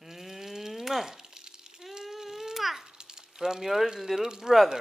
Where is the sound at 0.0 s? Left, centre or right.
Centre.